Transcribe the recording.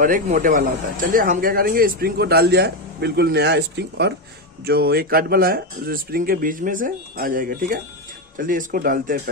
और एक मोटे वाला होता है। चलिए हम क्या करेंगे, स्प्रिंग को डाल दिया है, बिल्कुल नया स्प्रिंग, और जो एक कट वाला है उस स्प्रिंग के बीच में से आ जाएगा, ठीक है। चलिए इसको डालते हैं।